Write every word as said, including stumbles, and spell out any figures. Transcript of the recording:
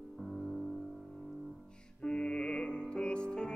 Чем-то.